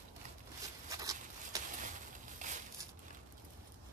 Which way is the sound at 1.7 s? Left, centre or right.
Right.